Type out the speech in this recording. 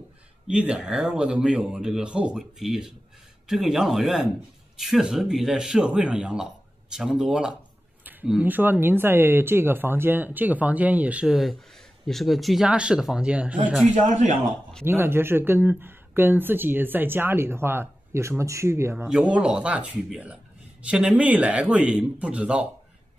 一点儿我都没有这个后悔的意思。这个养老院确实比在社会上养老强多了。您说您在这个房间，这个房间也是个居家式的房间，是不是？居家式养老。您感觉是跟自己在家里的话有什么区别吗？有老大区别了。现在没来过人不知道。